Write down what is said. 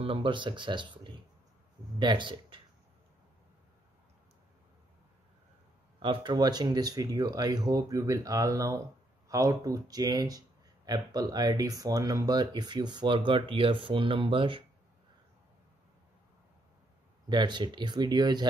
Number successfully. That's it. After watching this video, I hope you will all know how to change Apple ID phone number if you forgot your phone number. That's it. If video is